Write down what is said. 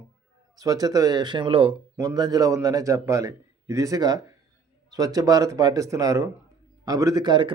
స్వచ్ఛత విషయంలో ముందంజలో ఉందనే చెప్పాలి. ఈ దిశగా స్వచ్ఛ భారత్ పాటిస్తున్నారు. అభివృద్ధి కార్యక్రమం.